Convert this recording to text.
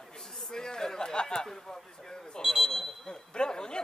Wszyscy ja robię, kurwa, Brawo, nie?